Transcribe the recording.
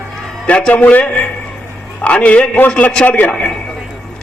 त्याच्यामुळे आणि एक गोष्ट लक्षात घ्या.